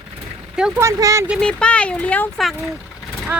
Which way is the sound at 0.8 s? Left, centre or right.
Right.